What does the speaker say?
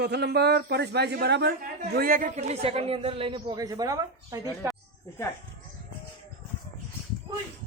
ચોથો નંબર પરેશભાઈ છે, બરાબર? જોઈએ કે કેટલી સેકન્ડની અંદર લઈને પહોંચે છે, બરાબર? અહીંથી સ્ટાર્ટ.